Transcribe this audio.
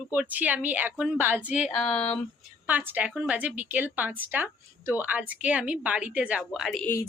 করছি আমি এখন বাজে 5টা, এখন বাজে বিকেল 5টা। তো আজকে আমি বাড়িতে যাব। আর এই